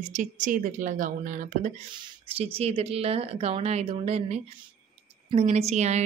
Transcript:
Stitch ചെയ്തിട്ടുള്ള ഗൗണാണ്. അപ്പോൾ ഇത് സ്റ്റിച്ച് ചെയ്തിട്ടുള്ള ഗൗണായതുകൊണ്ട് തന്നെ ഇതിങ്ങനെ ചെയ്യാൻ.